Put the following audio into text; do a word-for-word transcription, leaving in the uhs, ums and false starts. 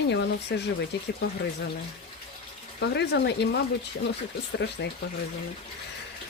Воно все живе, тільки погризане. Погризане і, мабуть, ну, страшне як погризане.